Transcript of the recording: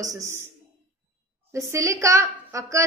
The silica occurs